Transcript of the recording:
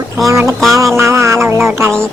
அதே மட்டும் தேவையில்லாத ஆளை உள்ள விட்டுறாதீங்க.